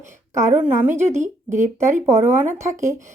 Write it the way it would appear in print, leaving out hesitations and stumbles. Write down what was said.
কারোর নামে যদি গ্রেপ্তারি পরোয়ানা থাকে।